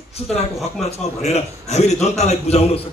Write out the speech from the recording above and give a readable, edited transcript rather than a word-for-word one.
सूचनाको हकमा छ भनेर हामीले जनतालाई बुझाउन।